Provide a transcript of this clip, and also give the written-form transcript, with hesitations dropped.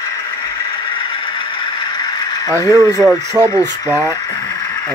Here is our trouble spot.